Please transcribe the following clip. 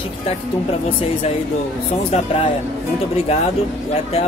Tic Tac Tum pra vocês aí do Sons da Praia. Muito obrigado e até a